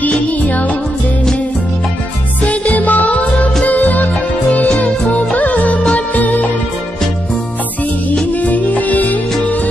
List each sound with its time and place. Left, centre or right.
0.0 s music: left
2.4 s music: left
8.1 s music: left